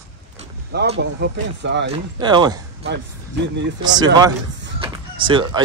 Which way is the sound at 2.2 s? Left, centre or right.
Centre.